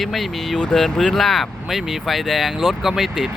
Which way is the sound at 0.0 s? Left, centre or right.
Centre.